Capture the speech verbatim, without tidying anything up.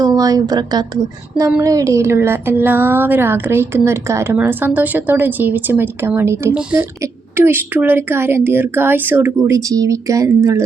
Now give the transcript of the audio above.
വബറകാതുഹു. നമ്മളെ ഇടയിലുള്ള എല്ലാവരും ആഗ്രഹിക്കുന്ന ഒരു കാര്യമാണ് സന്തോഷത്തോടെ ജീവിച്ച് മരിക്കാൻ വേണ്ടിയിട്ട്. നമുക്ക് ഏറ്റവും ഇഷ്ടമുള്ളൊരു കാര്യം ദീർഘായുസ്സോടു കൂടി ജീവിക്കാൻ എന്നുള്ളത്.